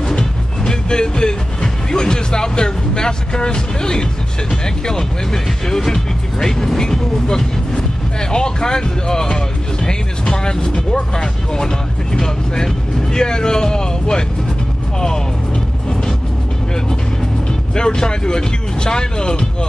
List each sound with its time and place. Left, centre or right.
0.7 s speech: left
5.8 s speech: centre; by 14.2 s left
15.0 s vehicle: left
17.5 s speech: left